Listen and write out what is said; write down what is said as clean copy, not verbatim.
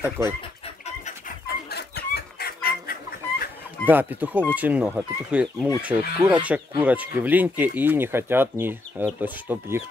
Такой. Да, петухов очень много. Петухи мучают курочек, курочки в линьке и не хотят, то есть, чтоб их.